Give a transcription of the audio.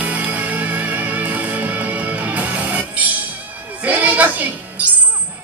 生命合心。